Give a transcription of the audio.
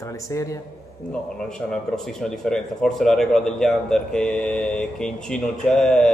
Tra le serie? No, non c'è una grossissima differenza. Forse la regola degli under che in C non c'è.